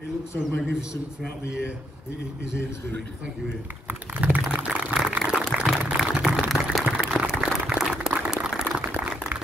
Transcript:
It looks so magnificent throughout the year is Ian's doing. Thank you, Ian.